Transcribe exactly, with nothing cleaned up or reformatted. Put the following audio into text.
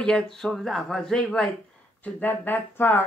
יעצט אויף אזוי ווייט, to that, that far.